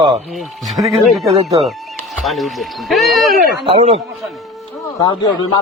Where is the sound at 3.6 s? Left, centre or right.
Right.